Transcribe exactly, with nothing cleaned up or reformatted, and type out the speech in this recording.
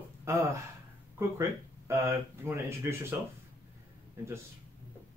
Uh, quick, quick. Uh, you want to introduce yourself and just.